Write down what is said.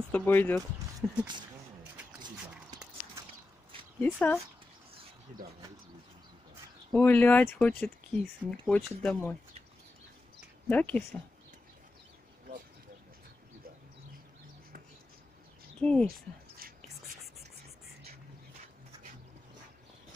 С тобой идет. Киса. Гулять хочет киса, не хочет домой. Да, киса? Киса. Кис-кис-кис-кис-кис.